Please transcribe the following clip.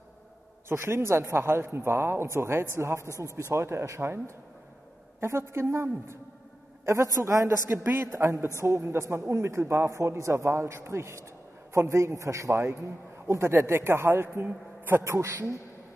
So schlimm sein Verhalten war und so rätselhaft es uns bis heute erscheint, er wird genannt. Er wird sogar in das Gebet einbezogen, das man unmittelbar vor dieser Wahl spricht. Von wegen Verschweigen, unter der Decke halten, vertuschen.